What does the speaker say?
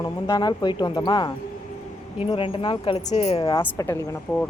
முந்தா நாள் போயிட்டு வந்தோமா, இன்னும் 2 நாள் கழித்து ஹாஸ்பிட்டல் இவனை போகணும்.